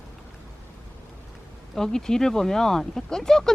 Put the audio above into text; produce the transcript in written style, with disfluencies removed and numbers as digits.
여기 뒤를 보면 이게 끈적끈.